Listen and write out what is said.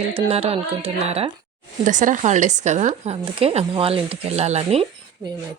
వెళ్తున్నారు అనుకుంటున్నారా? దసరా హాలిడేస్ కదా, అందుకే అమ్మ వాళ్ళ ఇంటికి వెళ్ళాలని మేమైతే.